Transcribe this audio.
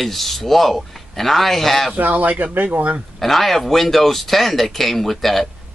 Is slow. And I have sound like a big one. And I have Windows 10 that came with that.